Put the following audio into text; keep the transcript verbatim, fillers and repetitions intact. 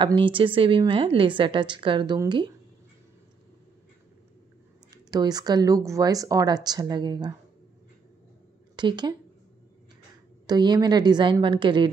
अब नीचे से भी मैं लेस अटैच कर दूँगी, तो इसका लुक वाइज और अच्छा लगेगा। ठीक है, तो ये मेरा डिज़ाइन बन के रेडी।